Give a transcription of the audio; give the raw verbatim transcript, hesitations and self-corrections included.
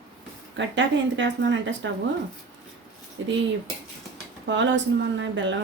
కట్టాక ఎందుకు వేస్తున్నానంటే స్టవ్ ఇది పాలు వచ్చిన మొన్న బెల్లం.